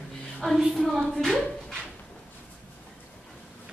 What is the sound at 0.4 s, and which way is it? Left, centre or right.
Speech, centre.